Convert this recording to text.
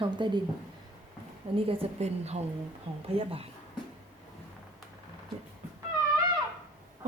ห้องใต้ดิน อันนี้ก็จะเป็นห้องพยาบาล